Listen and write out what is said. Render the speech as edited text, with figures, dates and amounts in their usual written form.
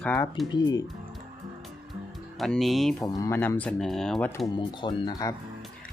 ครับพี่ๆ วันนี้ผมมานำเสนอวัตถุมงคลนะครับ